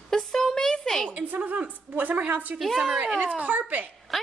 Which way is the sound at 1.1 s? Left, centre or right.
Right.